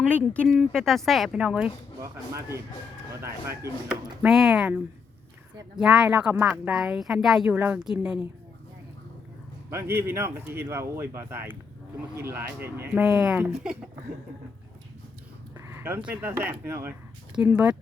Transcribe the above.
ลิงกินเป็นตาแซ่บพี่น้องเอ้ย บ่คันมาพี่บ่ตายพากินพี่น้อง แม่นยายเราก็มักได้คันยายอยู่เราก็กินได้นี่ บางทีพี่น้องก็สิคิดว่าโอ้ยบ่ตายคือมากินหลายใช่ไหม แม่น ก็มันเป็นตาแซ่บพี่น้องเอ้ย กินเบิด